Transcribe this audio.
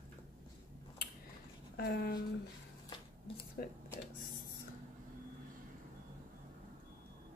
Let's put this.